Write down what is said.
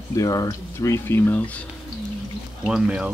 There are 3 females, 1 male.